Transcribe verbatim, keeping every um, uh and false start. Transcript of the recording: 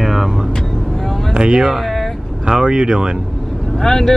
We're almost Are you, there. How are you doing? I'm doing.